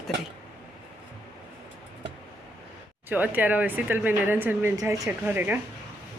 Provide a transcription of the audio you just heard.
જો અત્યારે હવે શીતલબેન ને રંજનબેન જાય છે ઘરે કા.